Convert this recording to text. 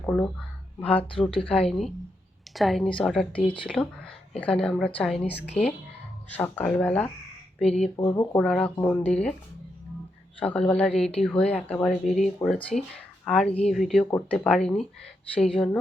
কোনো ভাত রুটি খাইনি, চাইনিজ অর্ডার দিয়েছিল। এখানে আমরা চাইনিজ খেয়ে সকালবেলা বেরিয়ে পড়বো কোনারক মন্দিরে। সকালবেলা রেডি হয়ে একেবারে বেরিয়ে পড়েছি, আর গিয়ে ভিডিও করতে পারিনি সেই জন্য।